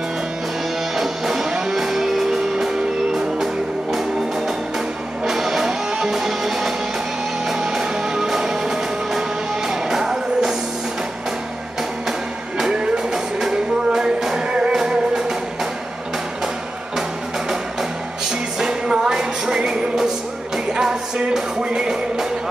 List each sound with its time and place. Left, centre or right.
0.9 s music: centre
5.2 s music: centre
13.1 s music: centre
18.6 s music: centre